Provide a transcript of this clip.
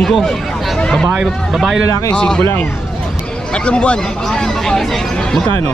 Babae, babae lalaki, 5 lang. 3 buwan. Magkano?